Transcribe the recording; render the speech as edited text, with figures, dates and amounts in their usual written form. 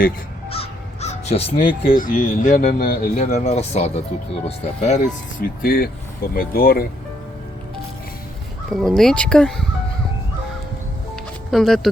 Часник і ленина розсада тут росте. Перець, цвіти, помидори. Полуничка. Але тут.